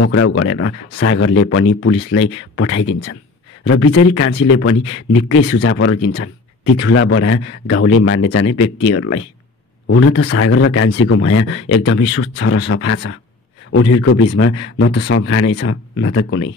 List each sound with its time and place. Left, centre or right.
0.0 s speech: left